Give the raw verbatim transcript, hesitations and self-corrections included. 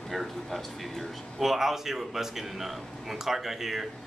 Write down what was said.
Compared to the past few years? Well, I was here with Buskin, and uh, when Clark got here,